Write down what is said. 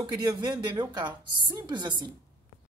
Eu queria vender meu carro. Simples assim.